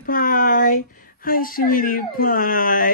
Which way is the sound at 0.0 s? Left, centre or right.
Left.